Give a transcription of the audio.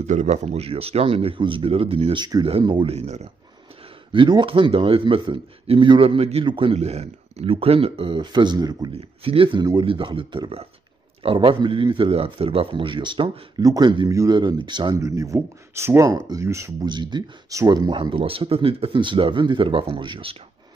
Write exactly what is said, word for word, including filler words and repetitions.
تربعت la J S K انك زبير الدنيا est-ce que لهان نغول هنا راه. ذي الوقت عندها يتمثل إميورارنا لو كان لهان لو كان فازن الكلي في ليث نولي داخل التربعت أربعة مليون تلعب تربعت la J S K لو كان دي ميورارن كسعان le niveau soit يوسف بوزيدي soit محمد لاسات أثن سلعفن دي تربعت la J S K.